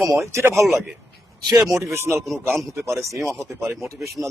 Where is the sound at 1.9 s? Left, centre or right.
Right.